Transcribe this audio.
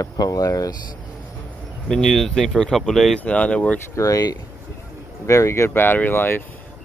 Polaris. Been using this thing for a couple days now and it works great. Very good battery life.